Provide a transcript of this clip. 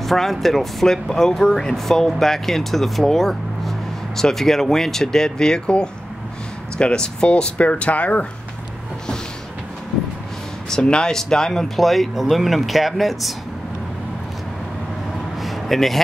Front that'll flip over and fold back into the floor. So if you got a winch a dead vehicle, it's got a full spare tire, some nice diamond plate aluminum cabinets, and they